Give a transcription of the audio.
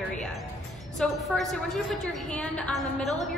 Area. So first, I want you to put your hand on the middle of your